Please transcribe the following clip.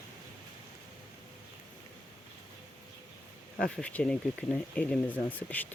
Hafifçe köküne elimizden sıkıştırıyoruz.